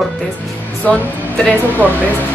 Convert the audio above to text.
Son tres soportes.